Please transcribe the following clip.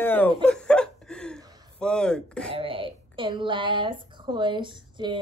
Fuck. All right. And last question.